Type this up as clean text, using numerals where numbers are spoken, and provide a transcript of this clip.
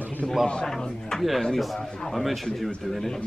Could love that. Yeah, and I mentioned you were doing it.